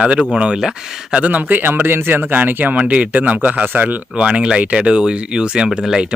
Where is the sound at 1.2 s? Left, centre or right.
Right.